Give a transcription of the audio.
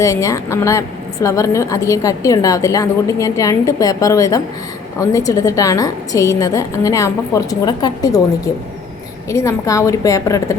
കഴിഞ്ഞാൽ നമ്മുടെ ഫ്ലവറിന് അധികം കട്ടി ഉണ്ടാകത്തില്ല. അതുകൊണ്ട് ഞാൻ 2 പേപ്പർ വീതം ഒന്നിച്ചെടുത്തിട്ടാണ് ചെയ്യുന്നത്. അങ്ങനെ ആകുമ്പോൾ കുറച്ചും കൂടെ കട്ടി തോന്നിക്കും. ഇനി നമുക്ക് ആ ഒരു പേപ്പർ എടുത്തിട്ട്.